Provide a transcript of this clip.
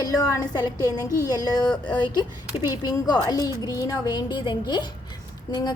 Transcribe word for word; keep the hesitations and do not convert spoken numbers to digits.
Yellow ആണ് select ചെയ്യുന്നതെങ്കിൽ ഈ യെല്ലോയ്ക്ക് ഇപ്പോൾ ഈ പിങ്കോ അല്ലെങ്കിൽ ഈ ഗ്രീനോ വേണ്ടിയതെങ്കിൽ നിങ്ങൾക്ക്.